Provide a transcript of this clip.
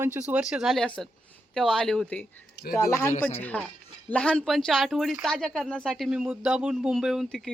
25 वर्ष झाले असत तेव्हा आले होते. तर लहानपणच्या आठवणी ताज्या करण्यासाठी मी मुद्दामून मुंबईहून तिकीट.